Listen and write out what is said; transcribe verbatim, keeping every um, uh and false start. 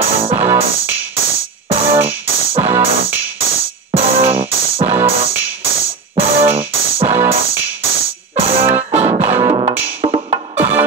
(no speech)